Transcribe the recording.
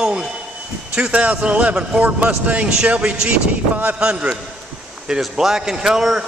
Owned 2011 Ford Mustang Shelby GT500. It is black in color.